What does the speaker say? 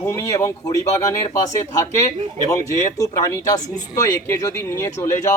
ভূমি এবং খড়িবাগানের পাশে থাকে এবং যেহেতু প্রাণীটা সুস্থ, একে যদি নিয়ে চলে যাওয়া।